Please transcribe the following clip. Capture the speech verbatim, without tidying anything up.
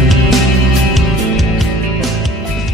(no speech)